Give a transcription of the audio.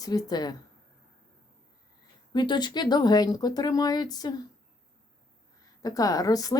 Цвіте. Квіточки довгенько тримаються. Така рослина.